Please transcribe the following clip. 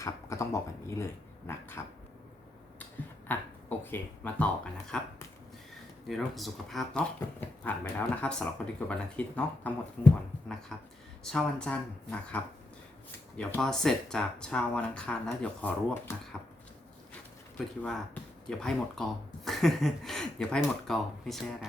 ครับ ก็ต้องบอกแบบนี้เลยนะครับ อ่ะโอเค มาต่อกันนะครับ ในเรื่องของสุขภาพเนาะผ่านไปแล้วนะครับสำหรับคนที่เกิดวันอาทิตย์เนาะทั้งหมดทั้งมวลนะครับชาววันจันทร์นะครับ เดี๋ยวพอเสร็จจากชาววันอังคารแล้วเดี๋ยวขอรวบนะครับ เพื่อที่ว่าเดี๋ยวไพ่หมดกอง เดี๋ยวไพ่หมดกองไม่ใช่อะไร